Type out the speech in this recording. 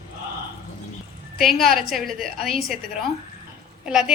தேங்காய் அரைச்ச விழுது அதையும் சேர்த்துக்கிறோம். எல்லாத்தையும்.